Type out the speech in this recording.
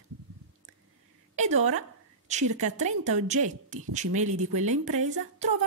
Ed ora circa 30 oggetti, cimeli di quella impresa, trovano